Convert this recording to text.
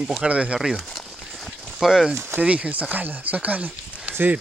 Empujar desde arriba. Te dije, sacala, sacala. Sí.